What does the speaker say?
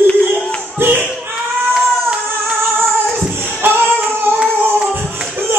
His eyes are on the